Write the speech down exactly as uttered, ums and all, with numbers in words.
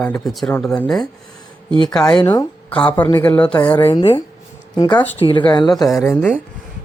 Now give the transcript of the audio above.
ఇలాంటి పిక్చర్ ఉంటుందండి. ఈ కాయిన్ కాపర్ నికెల్లో తయారైంది, ఇంకా స్టీల్ కాయిన్లో తయారైంది.